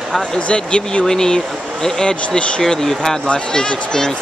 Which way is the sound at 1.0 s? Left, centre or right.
Centre.